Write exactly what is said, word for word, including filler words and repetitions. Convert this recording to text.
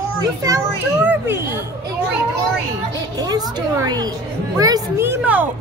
You found Dory. Dory, Dory. It is Dory. Where's Nemo?